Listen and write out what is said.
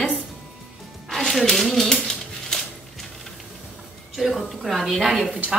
Ben şöyle minik çörek otlu kurabiyeler yapacağım.